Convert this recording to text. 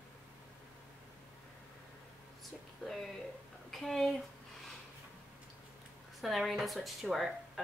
Circular, okay. So then we're gonna switch to our